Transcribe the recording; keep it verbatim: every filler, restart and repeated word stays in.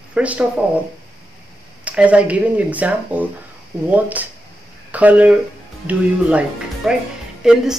First of all, as I given you example, what color do you like, right? In this